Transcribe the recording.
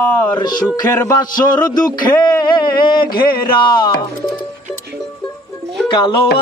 সুখের বাসর দুঃখে ঘেরা, কালো।